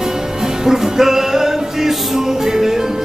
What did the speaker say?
Provocante e sorridente.